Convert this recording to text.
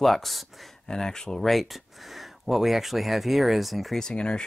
Flux, an actual rate. What we actually have here is increasing inertia.